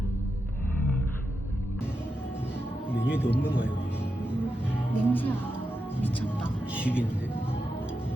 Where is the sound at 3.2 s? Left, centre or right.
Centre.